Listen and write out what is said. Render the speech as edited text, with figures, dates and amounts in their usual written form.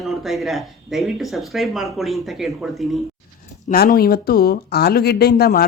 ನೋಡ್ತಾ ಇದ್ದೀರಾ, ದಯವಿಟ್ಟು ಸಬ್ಸ್ಕ್ರೈಬ್ ಮಾಡ್ಕೊಳ್ಳಿ ಅಂತ ಕೇಳ್ಕೊಳ್ತೀನಿ. ನಾನು ಇವತ್ತು ಆಲೂಗೆಡ್ಡೆಯಿಂದ.